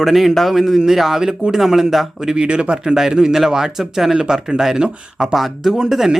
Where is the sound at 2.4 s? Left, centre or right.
Right.